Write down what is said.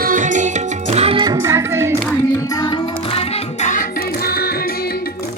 आनंदाचे गाणे गाऊ, आनंदाचे गाणे.